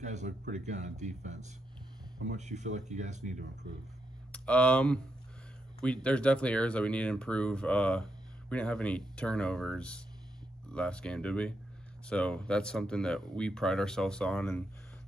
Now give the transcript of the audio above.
You guys look pretty good on defense. How much do you feel like you guys need to improve? There's definitely areas that we need to improve. We didn't have any turnovers last game, did we? So that's something that we pride ourselves on, and